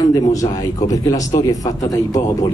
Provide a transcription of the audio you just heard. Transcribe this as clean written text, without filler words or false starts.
Mosaico, perché la storia è fatta dai popoli.